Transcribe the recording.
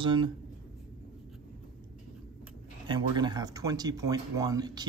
And we're gonna have 20.1